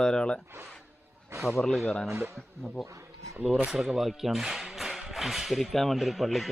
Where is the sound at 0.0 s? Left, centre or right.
Centre.